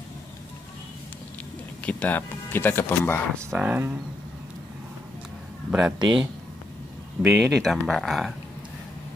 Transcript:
Kita ke pembahasan. Berarti B ditambah A.